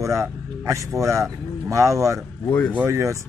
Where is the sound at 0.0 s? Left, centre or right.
Right.